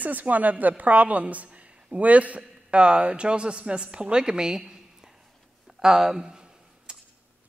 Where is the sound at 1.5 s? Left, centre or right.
Right.